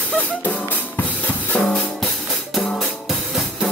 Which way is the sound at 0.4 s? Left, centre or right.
Left.